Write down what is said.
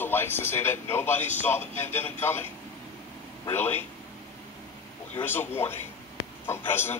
Likes to say that nobody saw the pandemic coming. Really? Well, here's a warning from President.